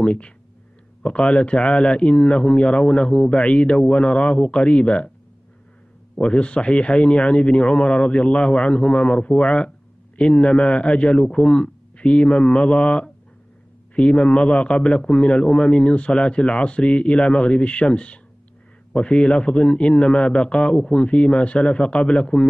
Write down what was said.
وقال تعالى: إنهم يرونه بعيدا ونراه قريبا. وفي الصحيحين عن ابن عمر رضي الله عنهما مرفوعا: إنما أجلكم في من مضى قبلكم من الأمم من صلاة العصر إلى مغرب الشمس. وفي لفظ: إنما بقاؤكم فيما سلف قبلكم.